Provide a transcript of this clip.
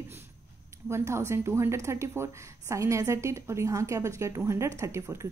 1234, sign as it is, और यहाँ क्या बच गया 234, क्योंकि।